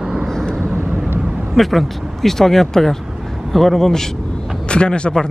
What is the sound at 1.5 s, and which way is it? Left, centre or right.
Speech, centre.